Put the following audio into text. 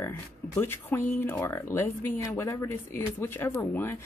Butch queen or lesbian, whatever this is, whichever one.